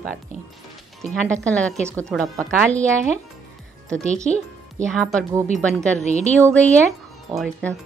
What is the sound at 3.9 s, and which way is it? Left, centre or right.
Speech, centre.